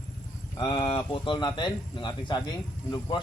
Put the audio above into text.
Putol natin ng ating saging. And of course,